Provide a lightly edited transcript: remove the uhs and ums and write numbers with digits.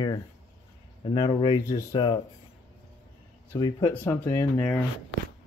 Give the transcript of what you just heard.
Here, and that'll raise this up. So we put something in there.